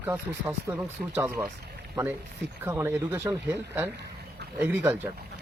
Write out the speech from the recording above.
সুস্বাস্থ্য এবং সুচাষবাস, মানে শিক্ষা মানে education, health and agriculture.